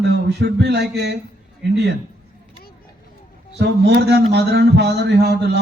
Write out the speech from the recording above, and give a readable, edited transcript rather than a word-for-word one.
We should be like a Indian. So more than mother and father, you have to love.